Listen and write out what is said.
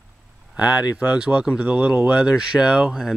Howdy folks, welcome to the Little Weather Show, and